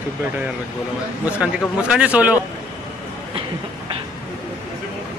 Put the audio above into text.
चुप बैठो यार, कुछ बोलो मत। मुस्कान जी को, मुस्कान जी सोलो।